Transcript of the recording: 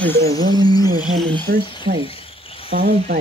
Or William Muirhead in first place, followed by